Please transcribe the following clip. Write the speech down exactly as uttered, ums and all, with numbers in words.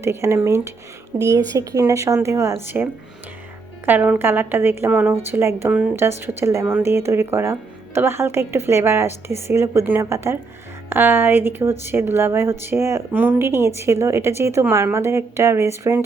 এখানে মিন্ট দিয়েছে কি না সন্দেহ আছে, কারণ কালারটা দেখলে মনে হচ্ছিলো একদম জাস্ট হচ্ছে লেমন দিয়ে তৈরি করা, তবে হালকা একটু ফ্লেভার আসতেছিল পুদিনা পাতার। আর এদিকে হচ্ছে দুলাভাই হচ্ছে মুন্ডি নিয়েছিল। এটা যেহেতু মারমাদের একটা রেস্টুরেন্ট।